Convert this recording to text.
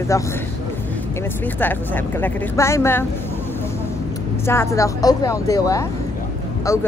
Dag in het vliegtuig, dus heb ik het lekker dicht bij me. Zaterdag ook wel een deel, hè? Ook.